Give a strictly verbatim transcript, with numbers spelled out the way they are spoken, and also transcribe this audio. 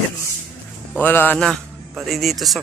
Wala na. Pati dito sa